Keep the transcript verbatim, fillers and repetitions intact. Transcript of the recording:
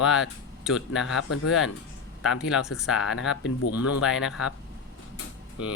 ว่าจุดนะครับเพื่อนๆตามที่เราศึกษานะครับ เป็นบุ๋มลงไปนะครับ นี่